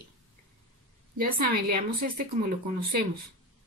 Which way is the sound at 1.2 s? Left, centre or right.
Right.